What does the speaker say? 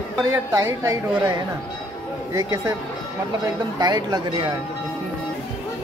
पर ये tight tight हो रहा है ना, ये कैसे मतलब एकदम टाइट लग रहा है।